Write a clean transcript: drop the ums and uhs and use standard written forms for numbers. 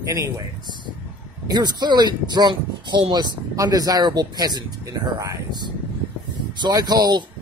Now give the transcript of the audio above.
Anyways. He was clearly drunk, homeless, undesirable peasant in her eyes. So I call.